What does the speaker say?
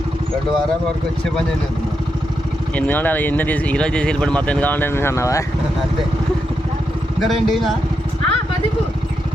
2 వారాల వరకు వచ్చే పనే లేదు. ఎన్ని కావాలంటే ఎన్ని తీసి ఈరోజు తీసుకెళ్ళిపోండి మొత్తం ఎన్ని కావాలంటే అన్నావా? అంతే. ఇంకా రెండైనా? 10.